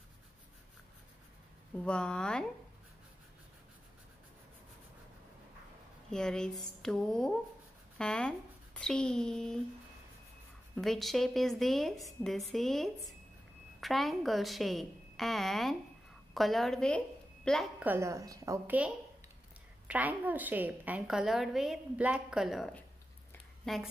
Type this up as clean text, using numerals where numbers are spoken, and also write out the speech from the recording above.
1, here is 2 and 3. Which shape is this? This is triangle shape and colored with black color. Okay, triangle shape and colored with black color. Next.